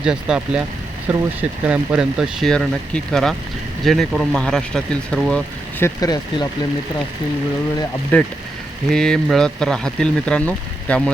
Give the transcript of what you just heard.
जास्त आपल्या सर्व शेतकऱ्यांपर्यंत शेअर नक्की करा, जेणेकरून महाराष्ट्रातील सर्व शेतकरी असतील, आपले मित्र असतील, वेळोवेळी अपडेट हे मिळत राहतील मित्रांनो. त्यामुळे.